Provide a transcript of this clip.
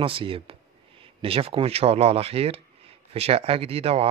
نصيب. نشوفكم إن شاء الله على خير في شقة جديدة.